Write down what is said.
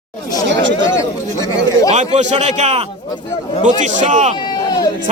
হয় 2500 টাকা, 2500।